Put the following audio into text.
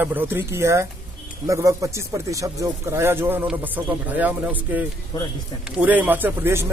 बढ़ोतरी की है। लगभग 25% जो किराया जो है उन्होंने बसों का बढ़ाया हमने, उसके पूरे हिमाचल प्रदेश में।